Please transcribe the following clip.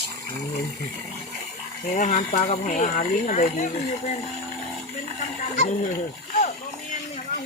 ให้อาหารปลากับให้อาหารลิงอะไรดี เป็นกำกำ บ่แม่นเนี่ยว่า